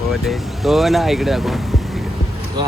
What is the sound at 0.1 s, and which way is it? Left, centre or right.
Speech, centre.